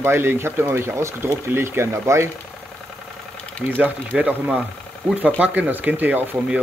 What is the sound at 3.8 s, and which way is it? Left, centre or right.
Speech, right.